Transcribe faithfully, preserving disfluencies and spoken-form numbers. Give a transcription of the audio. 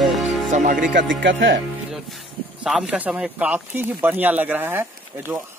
सामग्री का दिक्कत है। जो शाम का समय काफी ही बढ़िया लग रहा है। ये जो।